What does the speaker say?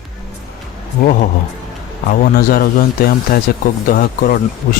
ઓહો, આવો નજારો જોઈને તો એમ થાય છે કોઈક 10 કરોડ.